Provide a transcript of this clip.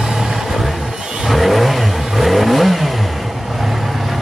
(no speech)